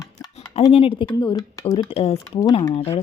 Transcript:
അത് ഞാൻ എടുത്തേക്കുന്നത് ഒരു സ്പൂണാണ് കേട്ടോ. ഒരു